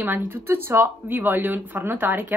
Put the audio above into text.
Prima di tutto ciò vi voglio far notare che